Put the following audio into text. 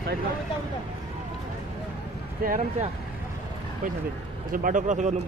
साइडमा। त्यहाँ हेरौँ, त्यहाँ पैसा दे. यसो बाटो क्रस गर्नु।